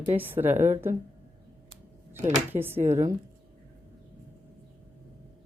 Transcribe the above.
5 sıra ördüm. Şöyle kesiyorum.